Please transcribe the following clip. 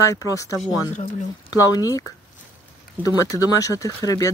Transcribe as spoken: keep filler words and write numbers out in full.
Дай просто вон. Зраблю. Плаўнік. Дума, ты думаешь, что ты хребет?